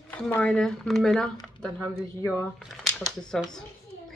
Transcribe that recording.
Für meine Männer. Dann haben wir hier, was ist das?